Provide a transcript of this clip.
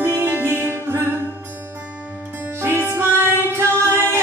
She's my joy.